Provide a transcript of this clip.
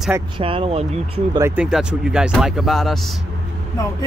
Tech channel on YouTube, but I think that's what you guys like about us. No,